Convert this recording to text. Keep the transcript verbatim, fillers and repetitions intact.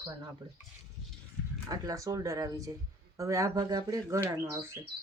આપણે આટલા શોલ્ડર આવી જાય. હવે આ ભાગ આપણે ગળાનો આવશે.